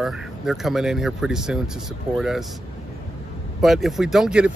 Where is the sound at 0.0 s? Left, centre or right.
Centre.